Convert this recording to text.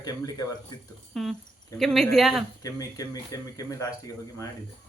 ಕೆಮ್ಮಲಿಕ್ಕೆ ಬರ್ತಿತ್ತು. ಕೆಮ್ಮಿದ್ಯಾ? ಕೆಮ್ಮಿ ಕೆಮ್ಮಿ ಕೆಮ್ಮಿ ಕೆಮ್ಮಿ ಲಾಸ್ಟಿಗೆ ಹೋಗಿ ಮಾಡಿದೆ.